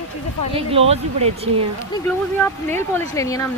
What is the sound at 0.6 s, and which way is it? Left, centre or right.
Speech, centre.